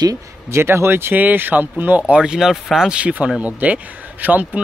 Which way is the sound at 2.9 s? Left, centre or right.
Right.